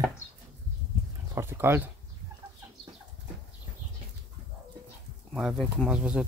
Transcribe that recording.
Foarte cald. Mai avem, cum ați văzut,